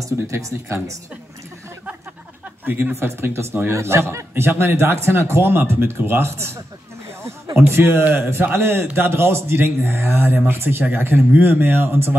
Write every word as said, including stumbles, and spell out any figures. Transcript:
Du den Text nicht kannst. Gegebenenfalls bringt das neue Lacher. Ich habe hab meine Dark Tenor Core Mappe mitgebracht. Und für, für alle da draußen, die denken, ja, der macht sich ja gar keine Mühe mehr und so weiter.